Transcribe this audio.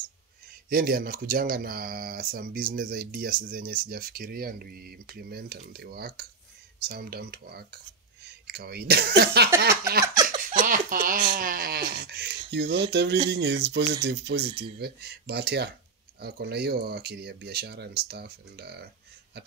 Yeye ndiye anakujanga na some business ideas zenye sijafikiria and we implement and they work. Some don't work. Kawaida. You thought everything is positive positive, eh? But yeah, akona hiyo akili ya biashara and stuff and.